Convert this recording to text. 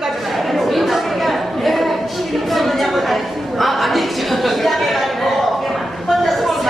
아, 아니죠. 시작해가지고 혼자.